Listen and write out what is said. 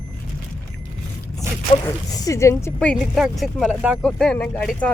सीजनची पहिली द्राक्षे मला दाखवताय ना गाडी.